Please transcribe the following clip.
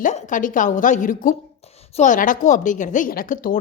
கனிக்காகவும் தான் இருக்கும். ஸோ அது நடக்கும் அப்படிங்கிறது எனக்கு தோணுது.